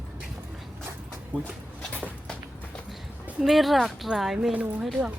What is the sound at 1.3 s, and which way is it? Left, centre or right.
Speech, right.